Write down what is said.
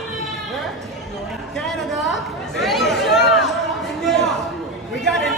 Where? Canada. We got an